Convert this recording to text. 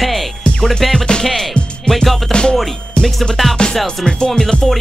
Peg. Go to bed with the keg, wake up with the 40, mix it with Alka-Seltzer and Formula 40.